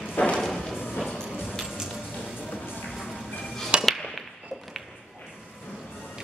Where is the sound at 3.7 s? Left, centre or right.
Centre.